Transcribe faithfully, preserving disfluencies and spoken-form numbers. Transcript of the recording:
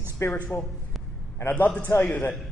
Spiritual. And I'd love to tell you that.